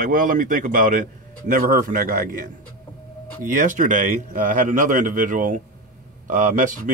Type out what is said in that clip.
Like, well, let me think about it. Never heard from that guy again. Yesterday, I had another individual message me.